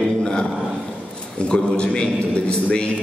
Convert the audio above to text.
Un coinvolgimento degli studenti.